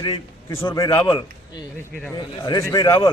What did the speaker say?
Kishorbhai Raval, Hareshbhai Raval.